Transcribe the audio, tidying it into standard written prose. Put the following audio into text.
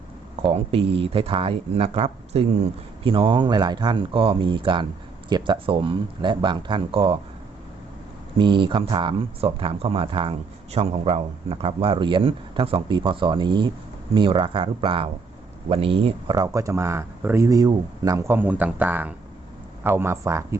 ของปีท้ายๆนะครับ ซึ่งพี่น้องหลายๆท่านก็มีการเก็บสะสมและบางท่านก็ มีคำถามสอบถามเข้ามาทางช่องของเรานะครับ ว่าเหรียญทั้ง2ปีพศนี้มีราคาหรือเปล่า วันนี้เราก็จะมารีวิวนำข้อมูลต่างๆ เอามาฝาก